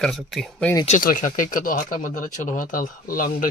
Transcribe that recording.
कर सकती। मैं नीचे रखा कई तो हाथा मदर चलो हाथा लॉन्ग।